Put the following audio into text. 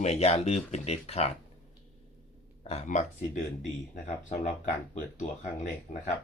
อย่าลืมเป็นเด็ดขาด มักสิเดินดีนะครับสำหรับการเปิดตัวครั้งแรกนะครับ